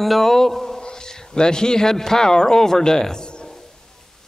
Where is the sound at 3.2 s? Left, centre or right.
Left.